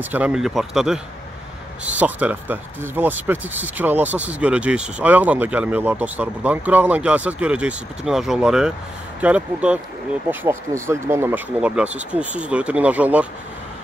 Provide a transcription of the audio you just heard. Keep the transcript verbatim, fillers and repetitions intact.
Kənar Milli Parkdadır. Sağ tərəfdə. Velosipedi siz kiralasa siz görəcəksiniz. Ayaqla da gəlmək olar dostlar buradan. Qıraqla gəlsəz görəcəksiniz bu trenajorları. Gəlib burada boş vaxtınızda idmanla məşğul ola bilərsiniz. Pulsuzdur trenajorlar.